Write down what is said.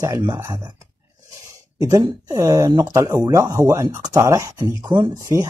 تاع الماء هذاك. إذن النقطة الأولى هو أن أقترح أن يكون فيه.